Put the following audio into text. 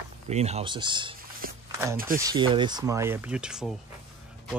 Greenhouses. And this here is my beautiful